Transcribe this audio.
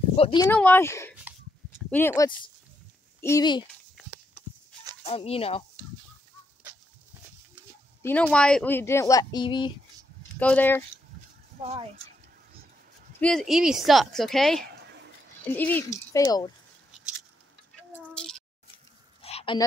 But do you know why we didn't let Evie, you know. Do you know why we didn't let Evie go there? Why? Because Evie sucks, okay? And Evie failed. Another.